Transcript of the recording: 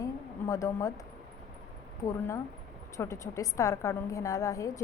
मधोमध पूर्ण छोटे छोटे स्टार काढून घेणार आहे.